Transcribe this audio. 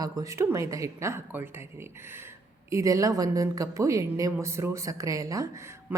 ಆಗುವಷ್ಟು ಮೈದಾ ಹಿಟ್ಟನ್ನ ಹಾಕ್ಕೊಳ್ತಾ ಇದ್ದೀನಿ. ಇದೆಲ್ಲ ಒಂದೊಂದು ಕಪ್ಪು ಎಣ್ಣೆ, ಮೊಸರು, ಸಕ್ಕರೆ ಎಲ್ಲ.